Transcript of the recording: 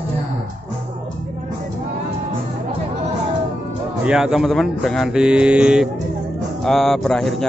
Ya teman-teman, dengan berakhirnya.